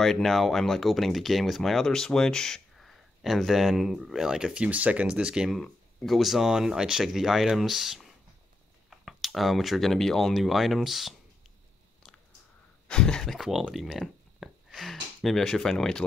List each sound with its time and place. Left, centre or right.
0.0 s speech: centre
4.6 s speech: right
5.1 s speech: centre
6.0 s speech: centre
12.8 s a sound: centre
13.4 s speech: centre
13.7 s a sound: centre